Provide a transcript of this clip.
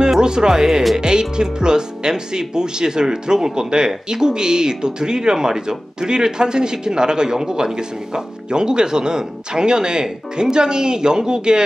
브로스라의 18 plus MC Bullshit을 들어볼 건데, 이 곡이 또 드릴이란 말이죠. 드릴을 탄생시킨 나라가 영국 아니겠습니까? 영국에서는 작년에 굉장히 영국의